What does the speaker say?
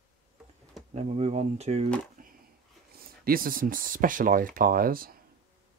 Then we'll move on to, these are some specialised pliers.